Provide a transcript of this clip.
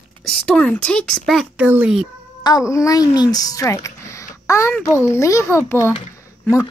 Storm takes back the lead. A lightning strike. Unbelievable.